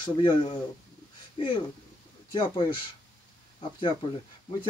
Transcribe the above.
Чтобы я... И тяпаешь, обтяпали. Мы